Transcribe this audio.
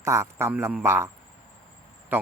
ตากตำลำบาก